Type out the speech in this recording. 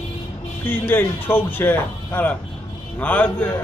ဖိနှိပ်ချုပ်ချယ်ဟာလား50